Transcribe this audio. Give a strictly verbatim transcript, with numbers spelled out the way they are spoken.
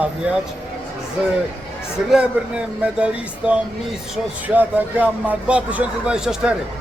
Rozmawiać z srebrnym medalistą Mistrzostw Świata Gamma dwa tysiące dwadzieścia cztery.